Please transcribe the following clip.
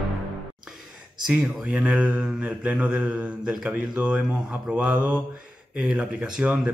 Sí, hoy en el pleno del Cabildo hemos aprobado la aplicación de